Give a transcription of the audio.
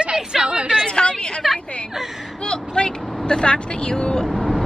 Tell me everything. Well, like the fact that you